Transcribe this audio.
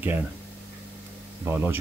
Again, biological.